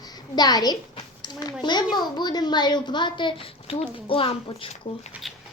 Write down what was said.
Далі ми будемо малювати тут лампочку.